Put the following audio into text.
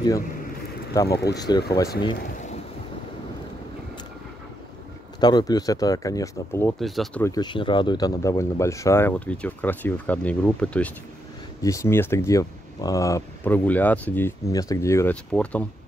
Там около 4,8. Второй плюс — это, конечно, плотность застройки очень радует, она довольно большая. Вот видите, красивые входные группы, то есть есть место, где прогуляться, есть место, где играть спортом.